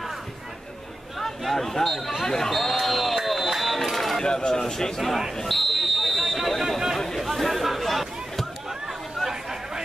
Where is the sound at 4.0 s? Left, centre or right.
Centre.